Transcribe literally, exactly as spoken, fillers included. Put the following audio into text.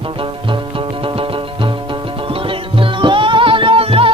(no speech)